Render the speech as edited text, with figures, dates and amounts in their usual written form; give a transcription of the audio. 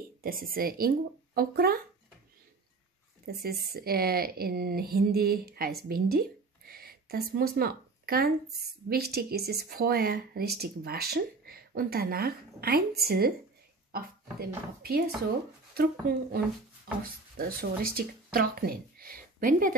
Das ist Okra. Das ist in Hindi heißt Bhindi. Das muss man, ganz wichtig ist es, vorher richtig waschen und danach einzeln auf dem Papier so drucken und so richtig trocknen. Wenn wir